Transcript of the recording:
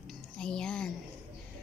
Ayan.